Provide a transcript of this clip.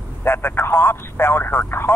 That the cops found her